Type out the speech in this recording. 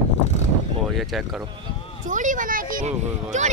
और ये चेक करो जोड़ी बना के।